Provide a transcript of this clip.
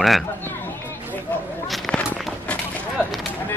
Na.